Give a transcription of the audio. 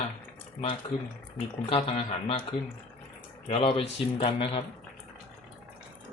มากขึ้น มีคุณค่าทางอาหารมากขึ้น เดี๋ยวเราไปชิมกันนะครับ